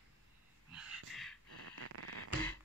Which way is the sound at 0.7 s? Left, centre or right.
Centre.